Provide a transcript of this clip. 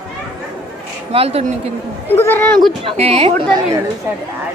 వాళ్ళతో నీకు. ఇంకోసారి.